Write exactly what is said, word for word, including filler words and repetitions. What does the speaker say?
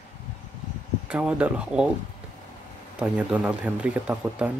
Kau adalah Old? Tanya Donald Henry ketakutan.